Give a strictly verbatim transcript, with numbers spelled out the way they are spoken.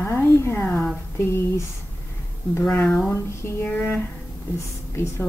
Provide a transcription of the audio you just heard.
I have these brown here, this piece of